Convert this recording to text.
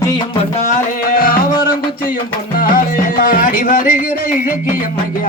பொன்னாலே. ஆவாரம் குச்சியும் பொன்னாலே. ஆடி வருகிற இசக்கி அம்மைக்கு.